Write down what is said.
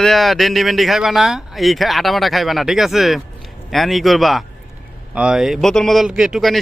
ডেন্ডি Mendy খাইবা না, এই আটা মাটা খাইবা না, ঠিক আছে? এখন ই করবা, ওই বোতল মোতল টুকানি।